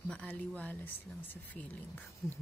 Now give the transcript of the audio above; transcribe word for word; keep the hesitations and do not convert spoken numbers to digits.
Maaliwalas lang sa feeling.